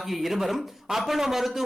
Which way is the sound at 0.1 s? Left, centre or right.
Centre.